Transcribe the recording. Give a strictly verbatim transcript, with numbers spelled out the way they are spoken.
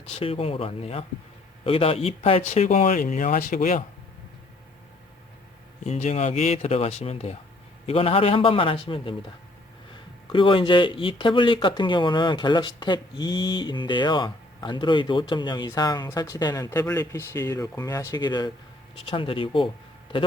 칠공으로 왔네요. 여기다가 이팔칠공을 입력하시고요. 인증하기 들어가시면 돼요. 이거는 하루에 한 번만 하시면 됩니다. 그리고 이제 이 태블릿 같은 경우는 갤럭시 탭 이인데요. 안드로이드 오 점 영 이상 설치되는 태블릿 피씨를 구매하시기를 추천드리고,